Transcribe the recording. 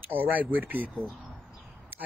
All right, great people.